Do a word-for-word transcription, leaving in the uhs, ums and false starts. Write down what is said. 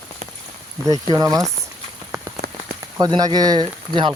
দেখিও না মাছ। কদিন আগে যে হালকা।